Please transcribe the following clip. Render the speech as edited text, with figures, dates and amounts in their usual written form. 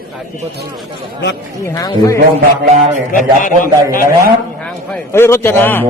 ถืกลมพักล่างนี่ขยับคนได้นะครับ เฮ้ย รจนา